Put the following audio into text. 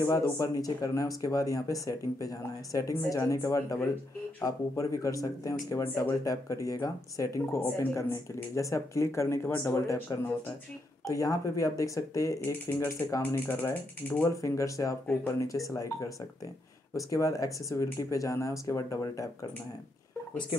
बाद ऊपर नीचे करना है। उसके बाद यहाँ पे सेटिंग पे जाना है। सेटिंग में जाने के बाद डबल आप ऊपर भी कर सकते हैं। उसके बाद डबल टैप करिएगा सेटिंग को ओपन करने के लिए। जैसे आप क्लिक करने के बाद डबल टैप करना होता है। तो यहाँ पे भी आप देख सकते हैं एक फिंगर से काम नहीं कर रहा है, डुअल फिंगर से आपको ऊपर नीचे स्लाइड कर सकते हैं। उसके बाद एक्सेसिबिलिटी पे जाना है, उसके बाद डबल टैप करना है। उसके